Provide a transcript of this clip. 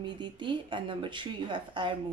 Humidity, and number three, you have air movement.